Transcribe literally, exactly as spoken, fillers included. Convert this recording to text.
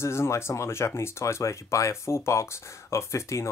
This isn't like some other Japanese toys where if you buy a full box of fifteen.